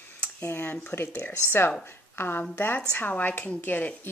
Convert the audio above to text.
and put it there. So that's how I can get it.